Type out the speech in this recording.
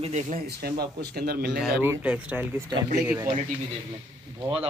भी देख लें, इस टाइम आपको इसके अंदर मिलने जा रही है। टेक्सटाइल की कपड़े की क्वालिटी भी देख लें, बहुत।